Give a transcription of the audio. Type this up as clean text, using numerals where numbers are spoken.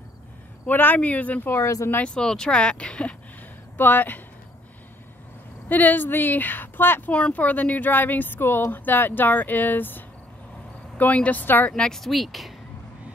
What I'm using for is a nice little track, but it is the platform for the new driving school that DART is going to start next week.